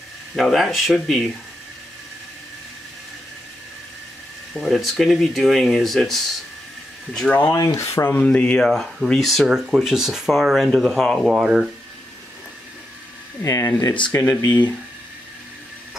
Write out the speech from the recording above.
Now that should be what it's going to be doing is it's drawing from the recirc, which is the far end of the hot water, and it's going to be